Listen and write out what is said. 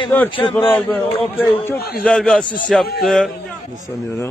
4-0 oldu. Opey çok güzel bir asist yaptı. Sanıyorum.